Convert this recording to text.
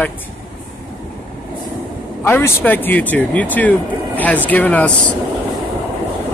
I respect YouTube. YouTube has given us